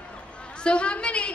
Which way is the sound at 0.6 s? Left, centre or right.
Left.